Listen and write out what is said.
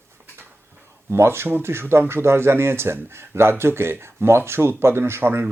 মৎস্যমন্ত্রী সুধাংশু দাস জানিয়েছেন, রাজ্যকে মৎস্য উৎপাদনে স্বনির্ভর।